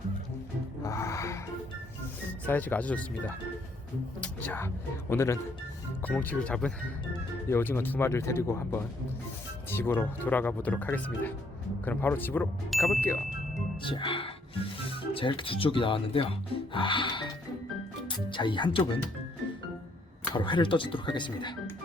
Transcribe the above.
아, 사이즈가 아주 좋습니다. 자, 오늘은 구멍치를 잡은 이 오징어 두 마리를 데리고 한번 집으로 돌아가 보도록 하겠습니다. 그럼 바로 집으로 가볼게요. 자, 이렇게 두 쪽이 나왔는데요. 자, 이 한쪽은 바로 회를 떠주도록 하겠습니다.